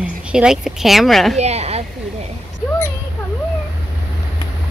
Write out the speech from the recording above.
She likes the camera. Yeah, I feed her. Joey, come here.